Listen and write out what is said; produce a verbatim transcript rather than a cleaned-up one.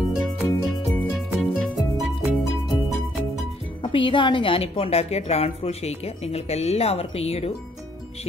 അപ്പോൾ ഇതാണ് ഞാനിപ്പോൾ ഉണ്ടാക്കിയ dragon fruit shake. നിങ്ങൾക്ക് എല്ലാവർക്കും ഈ ഒരു